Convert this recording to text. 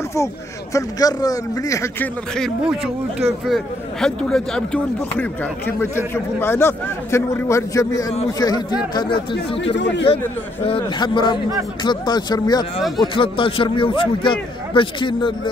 الفوق في البقر المليحه كاين الخير موجود في حد ولاد عبدون بخريبكا كما تشوفوا معنا تنوريوها لجميع المشاهدين قناة الزيت المرجان. الحمراء 1300 و 1300 وشوية باش كاين.